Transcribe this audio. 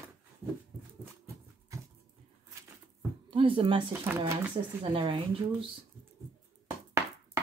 What is the message from their ancestors and their angels?